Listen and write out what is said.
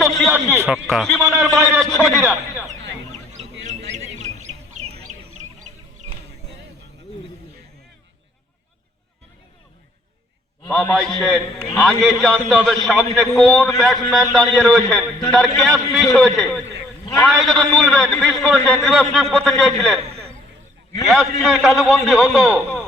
86। ছক্কা। সীমানার বাইরে 6টি রান। বাবাই সেন, আগে জানতে হবে সামনে কোন ব্যাটসম্যান দাঁড়িয়ে রয়েছেন, তার ক্যাচ মিস হয়েছে, পায়ে যত তুলবেন, মিস করেছেন, রিভার্স সুইপ করতে চেয়েছিলেন, ক্যাচ যদি তালুবন্দি হতো।